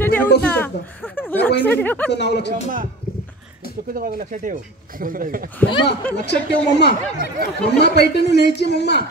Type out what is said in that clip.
वहिनी बसू शकता. त्या वहिनीचं नाव लक्षात ठेव. चुकीचं बाजू लक्षात ठेव. मम्मा, लक्षात ठेव. मम्मा, मम्मा, पैठणी न्यायची मम्मा.